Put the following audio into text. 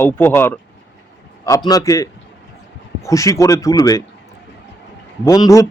উপহার আপনাকে খুশি করে তুলবে। বন্ধু।